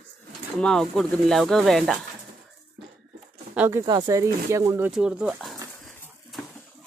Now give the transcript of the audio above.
അമ്മ അവൾക്ക് കൊടുക്കുന്നില്ല, അവൾക്കത് വേണ്ട. അവൾക്ക് കസേര ഇരിക്കാൻ കൊണ്ടുവച്ച് കൊടുത്തു.